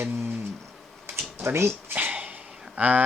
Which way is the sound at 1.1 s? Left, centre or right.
Right.